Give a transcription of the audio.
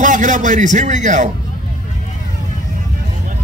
Lock it up, ladies. Here we go.